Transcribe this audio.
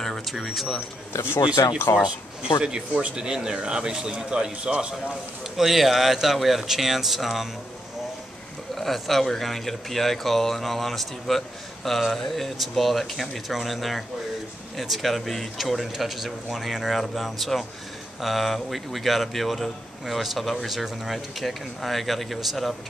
With 3 weeks left. The fourth down call. You said you forced it in there. Obviously, you thought you saw something. Well, yeah, I thought we had a chance. I thought we were going to get a PI call, in all honesty, but it's a ball that can't be thrown in there. It's got to be Jordan touches it with one hand or out of bounds. So we got to be able to, we always talk about reserving the right to kick, and I got to give us that opportunity.